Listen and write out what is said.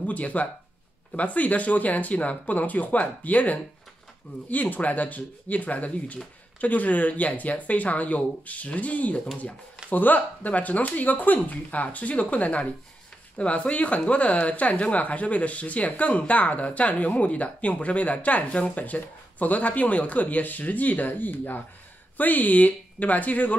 卢布结算，对吧？自己的石油天然气呢，不能去换别人印出来的纸、印出来的绿纸，这就是眼前非常有实际意义的东西啊。否则，对吧？只能是一个困局啊，持续的困在那里，对吧？所以很多的战争啊，还是为了实现更大的战略目的的，并不是为了战争本身，否则它并没有特别实际的意义啊。所以，对吧？其实俄。